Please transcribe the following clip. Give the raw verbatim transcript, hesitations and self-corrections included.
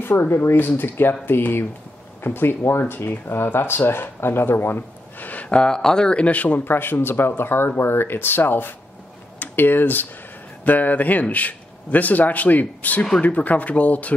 For a good reason to get the complete warranty. Uh, that's a, another one. Uh, other initial impressions about the hardware itself is the, the hinge. This is actually super duper comfortable to